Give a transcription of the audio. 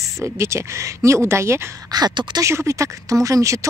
wiecie, nie udaje. Aha, to ktoś robi tak, to może mi się to